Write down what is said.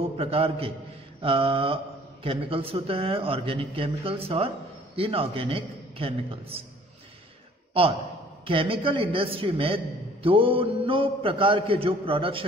प्रकार के केमिकल्स होते हैं, ऑर्गेनिक केमिकल्स और इनऑर्गेनिक केमिकल्स। और केमिकल इंडस्ट्री में दोनों प्रकार के जो प्रोडक्शन।